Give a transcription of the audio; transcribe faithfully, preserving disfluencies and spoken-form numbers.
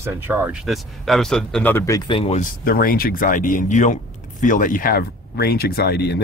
Charge. This, that was a, another big thing, was the range anxiety, and you don't feel that you have range anxiety in